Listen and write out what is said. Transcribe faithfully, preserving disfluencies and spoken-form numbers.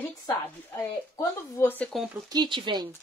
A gente sabe, é, quando você compra o kit, vem